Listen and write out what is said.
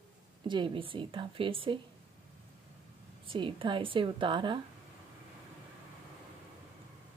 ये भी सीधा, फिर से सीधा इसे उतारा।